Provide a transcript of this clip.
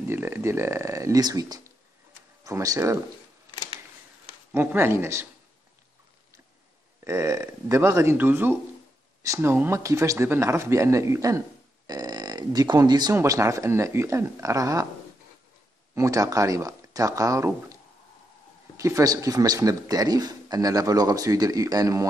ديال les suites. مفهوم الشباب؟ Donc ما عليناش. دابا غادي ندوزو شنو هما، كيفاش دابا نعرف بان Un، des conditions باش نعرف ان Un راها متقاربة. تقارب كيفاش؟ كيف ما شفنا بالتعريف ان la valeur absolue ديال Un.